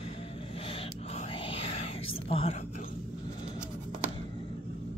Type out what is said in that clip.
Oh, here's the bottom.